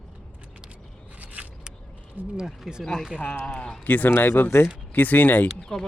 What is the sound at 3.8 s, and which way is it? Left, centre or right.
Speech, left.